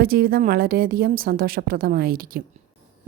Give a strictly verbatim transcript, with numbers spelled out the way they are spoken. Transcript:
ജീവിതം വളരെയധികം സന്തോഷപ്രദമായിരിക്കും.